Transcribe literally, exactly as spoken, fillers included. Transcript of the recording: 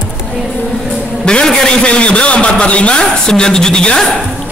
Dengan carrying value-nya berapa? empat empat lima, sembilan tujuh tiga.